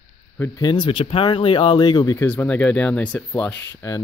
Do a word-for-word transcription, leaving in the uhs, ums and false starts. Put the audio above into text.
Hood pins, which apparently are legal because when they go down they sit flush, and